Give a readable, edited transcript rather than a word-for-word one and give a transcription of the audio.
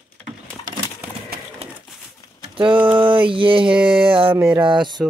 तो ये है मेरा।